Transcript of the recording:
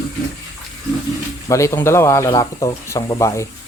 Bali itong dalawa, lalaki to, isang babae.